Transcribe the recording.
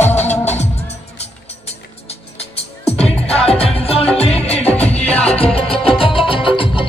It happens only in India.